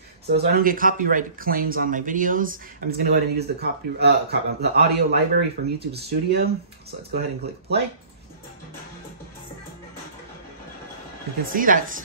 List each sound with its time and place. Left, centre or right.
0.3 s speech: right
11.4 s speech: right